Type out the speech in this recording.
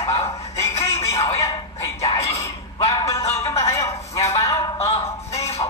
Báo thì khi bị hỏi á, thì chạy. Và bình thường chúng ta thấy không, nhà báo đi phỏng.